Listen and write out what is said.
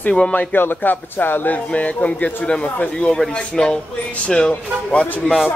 See where Michael the Copper Child lives, man. Come get you them. You already snow. Chill. Watch your mouth.